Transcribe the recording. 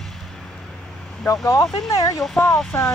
Don't go off in there. You'll fall, son.